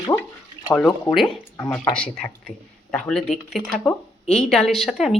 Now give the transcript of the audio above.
Follow করে আমার পাশে থাকতে। তাহলে দেখতে থাকো এই ডালের সাথে আমি।